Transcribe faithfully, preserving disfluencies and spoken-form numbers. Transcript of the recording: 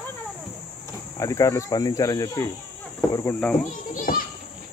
అధికారులు స్పందించాలని చెప్పి కోరుకుంటున్నాము.